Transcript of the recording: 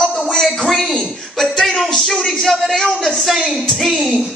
Other wear green, but they don't shoot each other, they on the same team.